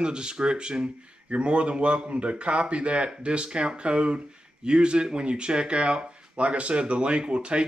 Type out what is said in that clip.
In the description. You're more than welcome to copy that discount code, use it when you check out. Like I said, the link will take